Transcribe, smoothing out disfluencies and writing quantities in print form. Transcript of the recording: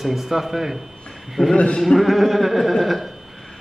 Stuff, eh? It is.